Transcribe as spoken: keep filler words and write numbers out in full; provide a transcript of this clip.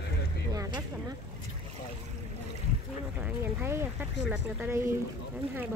Nhà rất là mắc. Các bạn nhìn thấy khách du lịch người ta đi đến hai bờ.